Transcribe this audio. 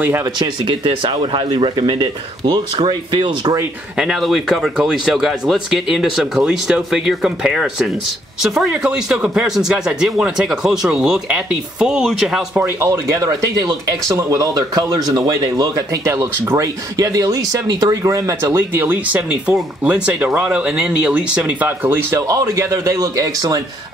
Have a chance to get this, I would highly recommend it. Looks great, feels great, and now that we've covered Kalisto, guys, let's get into some Kalisto figure comparisons. So for your Kalisto comparisons, guys, I did want to take a closer look at the full Lucha House Party all together. I think they look excellent with all their colors and the way they look. I think that looks great. You have the Elite 73 Gran Metalik, the Elite 74 Lince Dorado, and then the Elite 75 Kalisto. All together, they look excellent.